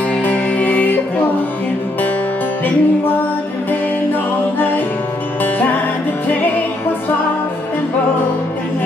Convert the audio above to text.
Walking, been wandering all night, trying to take what's lost and broken.